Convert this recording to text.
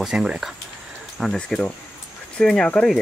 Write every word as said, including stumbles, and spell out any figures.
ごせんえんぐらいか。なんですけど、普通に明るい。